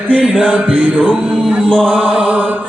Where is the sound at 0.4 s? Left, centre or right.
Right.